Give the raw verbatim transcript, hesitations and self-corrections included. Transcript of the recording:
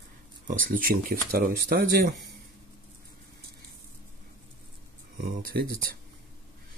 У нас личинки второй стадии. Вот видите?